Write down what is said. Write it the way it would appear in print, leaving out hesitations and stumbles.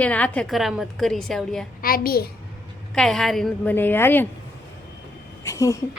એને હાથે કરામત કરી છે આવડિયા. આ બે. કાંઈ હારી નથી બનાવી આર્યન.